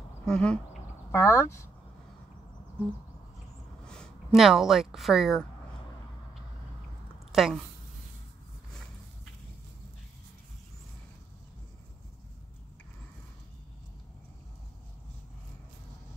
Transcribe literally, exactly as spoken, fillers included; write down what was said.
Mm-hmm. Birds? No, like for your thing.